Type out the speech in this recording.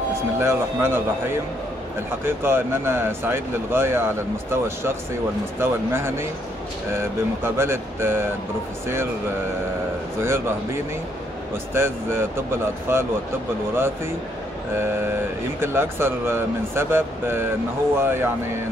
بسم الله الرحمن الرحيم. الحقيقة أن أنا سعيد للغاية على المستوى الشخصي والمستوى المهني بمقابلة البروفيسور زهير رهبيني، أستاذ طب الأطفال والطب الوراثي، يمكن لأكثر من سبب، أن هو يعني.